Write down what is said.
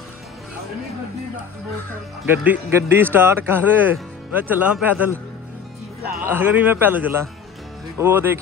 गड्डी स्टार्ट कर, मैं चला पैदल। अगर नहीं मैं पैदल चला। वो देख।